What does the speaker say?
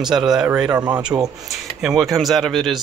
Out of that radar module, and what comes out of it is